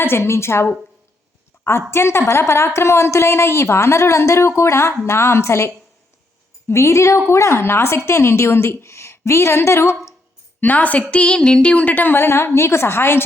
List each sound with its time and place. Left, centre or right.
0.0 s a woman's voice: left
10.6 s a sound: left
12.5 s a woman's voice: left